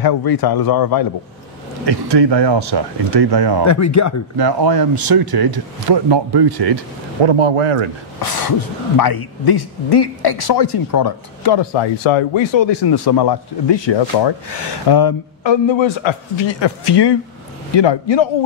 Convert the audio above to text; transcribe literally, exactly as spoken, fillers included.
Held retailers are available. Indeed they are, sir. Indeed they are. There we go. Now, I am suited, but not booted. What am I wearing? Mate, this the exciting product, gotta say. So we saw this in the summer last this year, sorry. Um, and there was a few, a few, you know, you're not always